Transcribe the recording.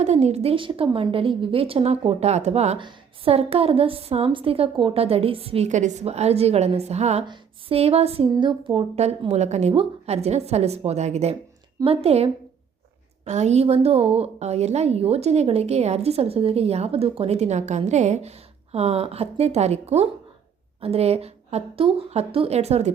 ನಿರ್ದೇಶಕ ಮಂಡಳಿ ವಿವೇಚನಾ ಕೋಟ ಅಥವಾ ಸರ್ಕಾರದ ಸಾಂಸ್ಥಿಕ ಕೋಟಾದಡಿ ಸ್ವೀಕರಿಸುವ ಅರ್ಜಿಗಳನ್ನು ಸಹ ಸೇವಾ ಸಿಂಧು ಪೋರ್ಟಲ್ ಮೂಲಕ ನೀವು ಅರ್ಜಿನ ಸಲ್ಲಿಸ್ಬೋದಾಗಿದೆ. ಮತ್ತು ಈ ಒಂದು ಎಲ್ಲ ಯೋಜನೆಗಳಿಗೆ ಅರ್ಜಿ ಸಲ್ಲಿಸೋದಕ್ಕೆ ಯಾವುದು ಕೊನೆ ದಿನಾಂಕ ಅಂದರೆ 10ನೇ ತಾರೀಕು, ಅಂದರೆ 10/10/2000.